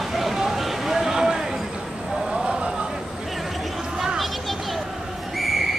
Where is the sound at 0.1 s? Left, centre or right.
Centre.